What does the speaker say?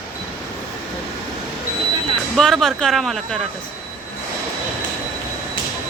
बरं बरं, करा मला, करा तसं.